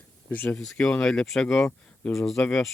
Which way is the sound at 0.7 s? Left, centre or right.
Centre.